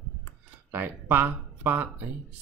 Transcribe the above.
来，8 8，哎。